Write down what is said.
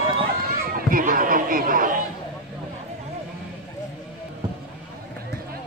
Không kịp rồi, không kịp rồi.